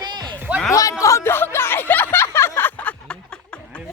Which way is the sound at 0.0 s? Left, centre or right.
Right.